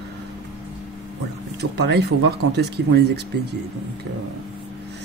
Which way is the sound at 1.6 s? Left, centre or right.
Right.